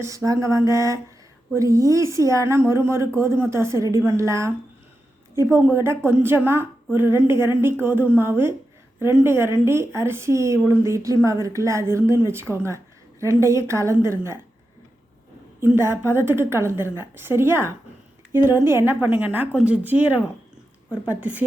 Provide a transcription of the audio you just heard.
வாங்க வாங்க, ஒரு ஈஸியான மொறு மொறு கோதுமை தோசை ரெடி பண்ணலாம். இப்போ உங்கள்கிட்ட கொஞ்சமாக ஒரு 2 கரண்டி கோதுமை மாவு, 2 கரண்டி அரிசி உளுந்து இட்லி மாவு இருக்குல்ல, அது இருந்துன்னு வச்சுக்கோங்க. ரெண்டையும் கலந்துருங்க. இந்த பதத்துக்கு கலந்துருங்க, சரியா? இதில் வந்து என்ன பண்ணுங்கன்னா, கொஞ்சம் ஜீரகம் ஒரு 10.